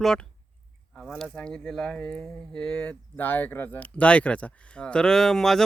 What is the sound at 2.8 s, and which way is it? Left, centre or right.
Speech, left.